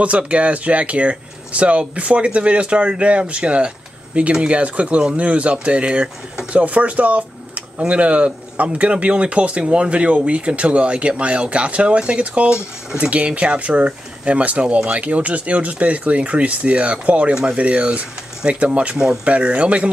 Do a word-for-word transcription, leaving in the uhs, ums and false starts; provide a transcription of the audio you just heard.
What's up guys, Jack here. So before I get the video started today, I'm just gonna be giving you guys a quick little news update here. So first off, I'm gonna I'm gonna be only posting one video a week until I get my Elgato, I think it's called. It's a game capture and my snowball mic. It'll just it'll just basically increase the uh, quality of my videos, make them much more better. It'll make them